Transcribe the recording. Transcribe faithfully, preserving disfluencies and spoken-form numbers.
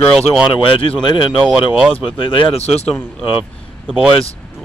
Girls that wanted wedgies when they didn't know what it was, but they, they had a system of the boys.